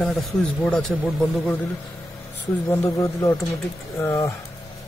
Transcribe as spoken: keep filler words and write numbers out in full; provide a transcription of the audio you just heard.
এখানে একটা switch board আছে, বোর্ড বন্ধ করে দিলে, সুইচ বন্ধ করে দিলে অটোমেটিক।